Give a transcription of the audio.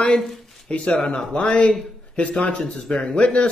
He said, I'm not lying. His conscience is bearing witness.